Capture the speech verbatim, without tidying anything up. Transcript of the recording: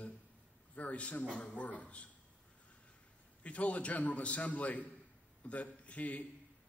Very similar words. He told the General Assembly that he